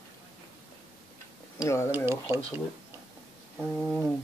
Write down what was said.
Alright, let me have a closer look.